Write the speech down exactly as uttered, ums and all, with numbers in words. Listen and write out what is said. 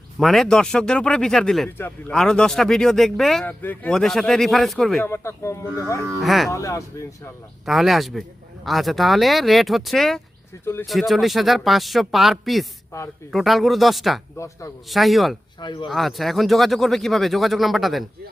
মানে দর্শকদের উপরে বিচার দিলেন। বিচার দিলাম। আরো দশটা ভিডিও দেখবে, হ্যাঁ, দেখে ওদের সাথে যাচাই করে রেফারেন্স করবে। যদি আমারটা কম মনে হয় হ্যাঁ। তাহলে আসবে ইনশাআল্লাহ। তাহলে আসবে। আচ্ছা, তাহলে রেট হচ্ছে ছিচল্লিশ ছিচল্লিশ হাজার পাঁচশো per piece. Per piece. Total গরু দশটা। দশটা গরু। শাহিওয়াল। শাহিওয়াল। আচ্ছা, এখন যোগাযোগ করবে কিভাবে? যোগাযোগ নাম্বারটা দেন।